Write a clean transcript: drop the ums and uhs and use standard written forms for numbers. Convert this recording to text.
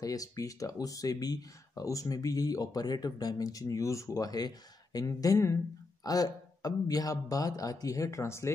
या स्पीच था, उससे भी उसमें भी यही operative dimension use हुआ है। एंड then अब यह बात आती है ट्रांसलेशन।